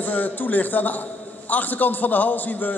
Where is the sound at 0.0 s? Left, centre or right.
Left.